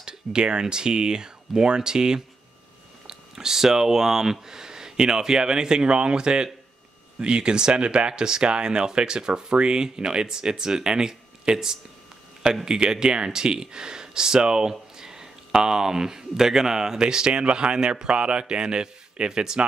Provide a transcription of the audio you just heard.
Guarantee warranty. So, you know, if you have anything wrong with it, you can send it back to Sccy and they'll fix it for free. You know, it's a guarantee. So they stand behind their product, and if it's not